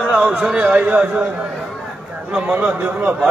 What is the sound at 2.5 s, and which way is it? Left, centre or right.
Speech, right.